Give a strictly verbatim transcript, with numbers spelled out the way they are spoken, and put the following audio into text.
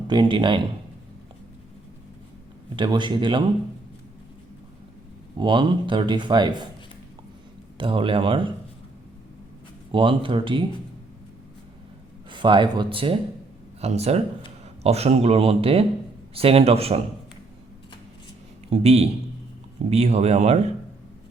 Twenty nine এটা বসিয়ে দিলাম one thirty five তাহলে আমার one thirty five হচ্ছে আনসার অপশনগুলোর মধ্যে second option B B হবে আমার।